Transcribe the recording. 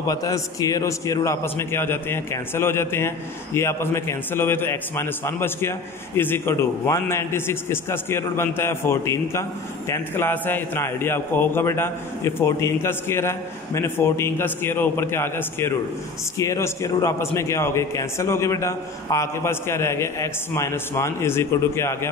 पता है स्क्वायर और स्क्वायर रूट आपस में क्या हो जाते हैं, कैंसिल हो जाते हैं। ये आपस में कैंसिल हो गए तो x minus 1 बच गया, is equal to 196 किसका स्क्वायर रूट बनता है, 14 का। 10th class है, इतना आइडिया आपको होगा बेटा। ये 14 का स्क्वायर है, मैंने 14 का स्क्वायर और ऊपर क्या आ गया square root, square और स्क्वायर रूट आपस में क्या हो गए, कैंसिल हो गए बेटा। आपके पास क्या रह गया, x minus 1 is equal to क्या आ गया।